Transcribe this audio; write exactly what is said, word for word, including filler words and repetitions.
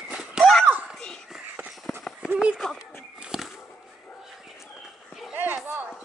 Mit kaptunk? Tele vagy.